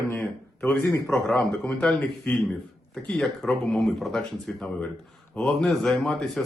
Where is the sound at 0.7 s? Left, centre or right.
Centre.